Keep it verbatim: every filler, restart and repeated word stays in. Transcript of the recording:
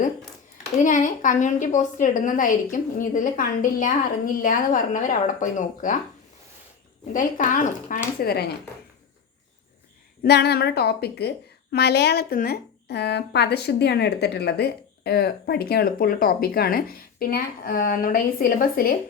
ഇത് ഞാൻ കമ്മ്യൂണിറ്റി പോസ്റ്റിൽ ഇടുന്നതായിരിക്കും. ഇനി ഇതിൽ കണ്ടില്ല, അറിഞ്ഞില്ല എന്ന് പറഞ്ഞവർ അവിടെ പോയി നോക്കുക. എന്തായാലും കാണും, കാണിച്ചു തരാം ഞാൻ. ഇതാണ് നമ്മുടെ ടോപ്പിക്ക്. മലയാളത്തിൽ നിന്ന് പദശുദ്ധിയാണ് എടുത്തിട്ടുള്ളത്. പഠിക്കാൻ എളുപ്പമുള്ള ടോപ്പിക്കാണ്. പിന്നെ നമ്മുടെ ഈ സിലബസിൽ.